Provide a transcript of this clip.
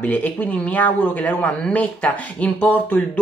E quindi mi auguro che la Roma metta in porto il